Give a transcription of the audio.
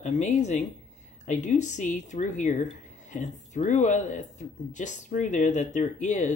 Amazing. I do see through here and through just through there that there is.